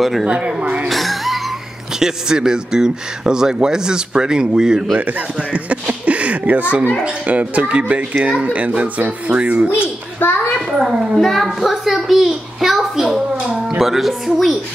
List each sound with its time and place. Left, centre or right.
0.2 s speech: right
0.8 s music: centre
2.0 s speech: centre
4.9 s speech: right
10.2 s a child's voice: left
10.8 s a woman's voice: centre